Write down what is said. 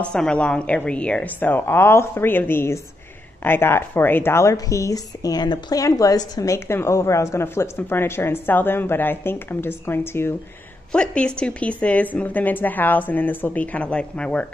Summer long every year. So all three of these I got for $1 piece, and the plan was to make them over. I was going to flip some furniture and sell them, but I think I'm just going to flip these two pieces, move them into the house, and then this will be kind of like my work.